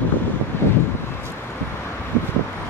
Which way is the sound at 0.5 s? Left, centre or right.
Left.